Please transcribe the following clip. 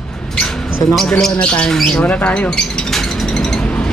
So nakadalawa na tayo ngayon. Dalawa na tayo.